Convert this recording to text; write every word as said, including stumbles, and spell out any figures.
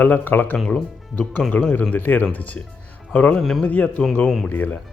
பல கலக்கங்களும் துக்கங்களும் இருந்துகிட்டே இருந்துச்சு. அவரால் நிம்மதியாக தூங்கவும் முடியலை.